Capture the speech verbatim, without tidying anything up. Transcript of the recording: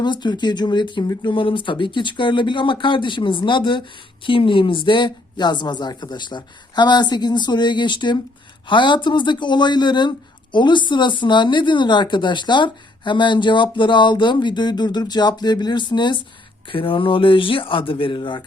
Türkiye Cumhuriyet kimlik numaramız tabii ki çıkarılabilir ama kardeşimizin adı kimliğimizde yazmaz arkadaşlar. Hemen sekizinci soruya geçtim. Hayatımızdaki olayların oluş sırasına ne denir arkadaşlar? Hemen cevapları aldım. Videoyu durdurup cevaplayabilirsiniz. Kronoloji adı verilir arkadaşlar.